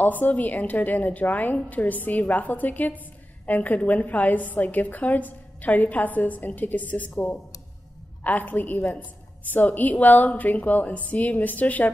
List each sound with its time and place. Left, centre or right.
0.0 s a woman's voice: left